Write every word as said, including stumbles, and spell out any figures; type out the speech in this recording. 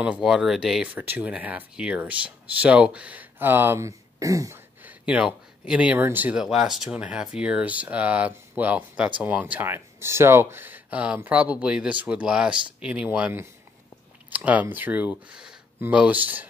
Of water a day for two and a half years. So, um, you know, any emergency that lasts two and a half years, uh, well, that's a long time. So, um, probably this would last anyone, um, through most